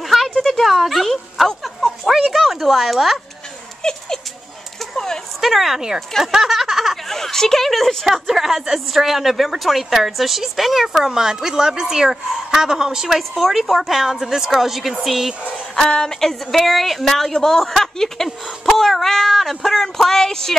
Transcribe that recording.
Hi to the doggy. Oh, where are you going, Delilah? Spin around here. She came to the shelter as a stray on November 23rd, so she's been here for a month. We'd love to see her have a home. She weighs 44 pounds, and this girl, as you can see, is very malleable. You can pull her around and put her in place. She